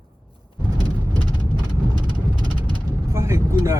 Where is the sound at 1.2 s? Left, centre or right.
Centre.